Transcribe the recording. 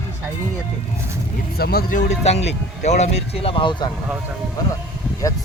Shining येते. ही चमक जेवढी चांगली तेवढा मिरचीला भाव चांगला. भाव चांगला. बरोबर. या.